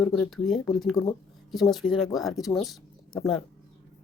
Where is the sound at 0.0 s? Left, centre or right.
Centre.